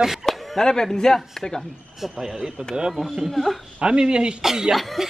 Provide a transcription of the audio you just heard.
Dale, pues, Vinicia, seca. Está talladito, te veo. A mi viejistilla.